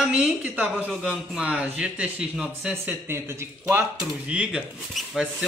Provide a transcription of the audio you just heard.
Pra mim, que tava jogando com uma GTX 970 de 4 GB, vai ser